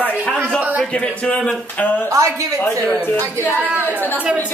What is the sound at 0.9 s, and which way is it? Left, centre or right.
Speech, centre.